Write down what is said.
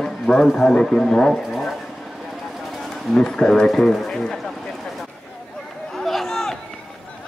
Ball था लेकिन वो मिस कर बैठे।